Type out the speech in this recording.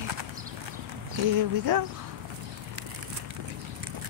Here we go.